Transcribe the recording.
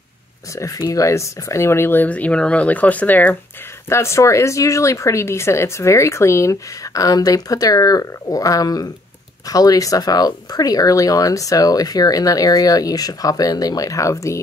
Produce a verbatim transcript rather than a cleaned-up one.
So if you guys, if anybody lives even remotely close to there, that store is usually pretty decent. It's very clean. Um, they put their um, holiday stuff out pretty early on, so if you're in that area, you should pop in. They might have the